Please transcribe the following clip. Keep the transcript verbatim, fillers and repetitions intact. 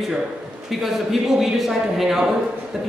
Because the people we decide to hang out with, the